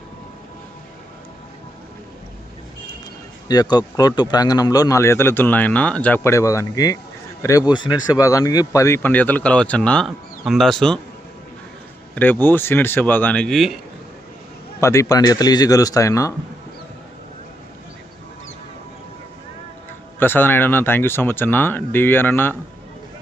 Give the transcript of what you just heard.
ఈ యొక్క కోర్టు ప్రాంగణంలో 4 జతలు ఎత్తున్నాయన్న జాక్పడే భాగానికి. రేపు సీనియర్స్ భాగానికి 10-12 జతలు కలవచ్చన్న అందాసు. రేపు సీనియర్స్ భాగానికి 10-12 జతలు ఈజీ కలుస్తాయన్న. ప్రసాద్ నాయుడు అన్న, thank you so much అన్న. డివిఆర్ అన్న.